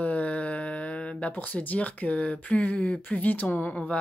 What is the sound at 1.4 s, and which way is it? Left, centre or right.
Speech, left.